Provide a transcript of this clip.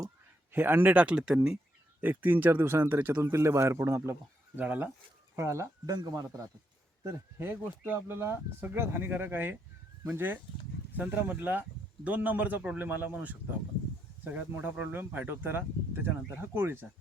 हे अंडे टाकलेत त्यांनी. एक 3-4 दिवसानंतर याच्यातून पिल्ले बाहेर पडून आपल्या झाडाला, फळाला डंक मारत राहतात. तर हे गोष्ट आपल्याला सगळ्यात हानिकारक आहे. म्हणजे संत्र्यामधला 2 नंबरचा प्रॉब्लेम आला म्हणू शकतो आपण. सगळ्यात मोठा प्रॉब्लेम फायटोप्थेरा, त्याच्यानंतर हा कोळीचा.